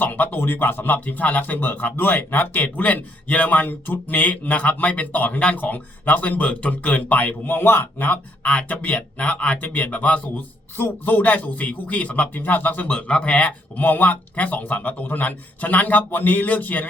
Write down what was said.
2 ประตูดีกว่าสำหรับทีมชาติลักเซมเบิร์กครับด้วยนะครับเกรดผู้เล่นเยอรมันชุดนี้นะครับไม่เป็นต่อทางด้านของลักเซมเบิร์กจนเกินไป ผมมองว่านะครับอาจจะเบียดนะครับอาจจะเบียดแบบว่าสู้ได้สูสีคู่คี่สำหรับทีมชาติลักเซมเบิร์กแล้วแพ้ ผมมองว่าแค่ 2-3 ประตูเท่านั้น ฉะนั้นครับวันนี้เลือกเชียร์